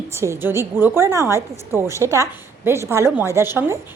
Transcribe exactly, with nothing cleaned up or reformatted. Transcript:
যদি গুঁড়ো করে না হয় তো সেটা বেশ ভালো ময়দার সঙ্গে।